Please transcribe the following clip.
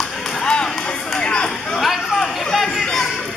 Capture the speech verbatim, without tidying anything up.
All right, come on, get back in there.